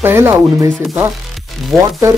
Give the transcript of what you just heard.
पहला उनमें से था वाटर।